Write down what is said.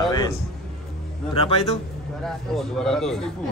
Wes. Berapa itu? Oh, 200.